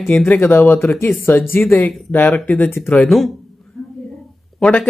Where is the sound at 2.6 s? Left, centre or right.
Left.